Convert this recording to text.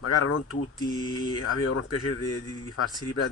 Magari non tutti avevano il piacere di farsi riprendere.